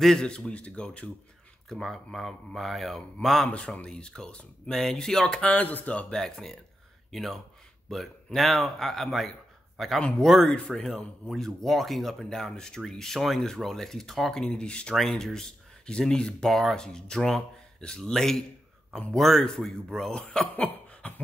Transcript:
Visits we used to go to, because my mom is from the East Coast. Man, you see all kinds of stuff back then, you know. But now I'm like I'm worried for him when he's walking up and down the street. He's showing his Rolex. He's talking to these strangers. He's in these bars. He's drunk. It's late. I'm worried for you, bro. I'm